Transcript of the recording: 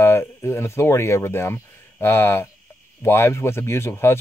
an authority over them. Wives with abusive husbands.